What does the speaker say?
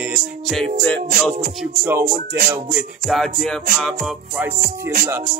J-Flip knows what you're going down with. Goddamn, I'm a crisis killer.